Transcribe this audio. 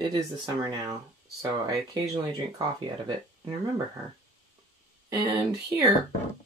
It is the summer now, so I occasionally drink coffee out of it and remember her. And here